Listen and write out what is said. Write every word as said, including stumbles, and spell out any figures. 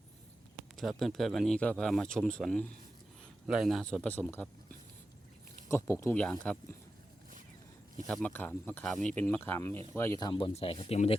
ครับเพื่อนๆวันนี้ก็พามาชมสวน ไร่นาสวนผสมครับ ก็ปลูกทุกอย่างครับ นี่ครับมะขามมะขามนี่เป็นมะขามว่าจะทำบอนไซครับยังไม่ได้